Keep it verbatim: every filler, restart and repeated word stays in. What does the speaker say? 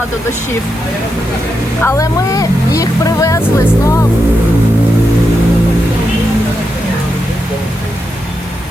Дощів. Але ми їх привезли знов.